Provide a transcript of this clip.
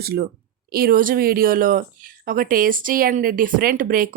ఈరోజు వీడియోలో ఒక tasty and different.